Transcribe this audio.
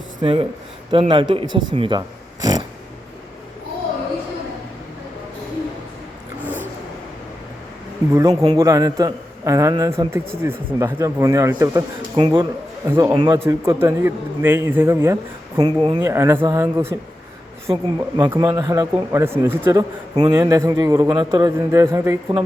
지냈던 날도 있었습니다. 물론 공부를 안 하는 선택지도 있었습니다. 하지만 부모님은 어릴 때부터 공부를 해서 엄마 줄 것도 아니고 내 인생을 위한 공부니 알아서 하는 것이 만큼만 하라고 말했습니다. 실제로 부모님은 내 성적이 오르거나 떨어지는 데 상당히 쿨한.